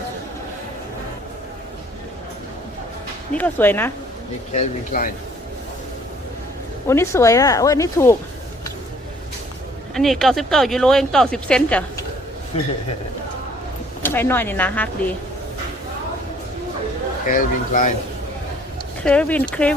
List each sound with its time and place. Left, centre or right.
3.3 s speech: centre
4.5 s speech: left
6.8 s speech: centre
9.9 s speech: centre
14.0 s speech: centre
17.2 s speech: left
19.0 s speech: centre